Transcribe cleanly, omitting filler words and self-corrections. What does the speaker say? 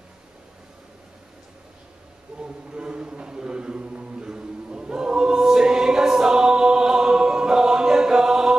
Sing a song, long ago.